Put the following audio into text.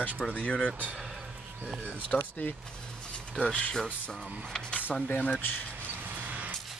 Dashboard of the unit is dusty. Does show some sun damage.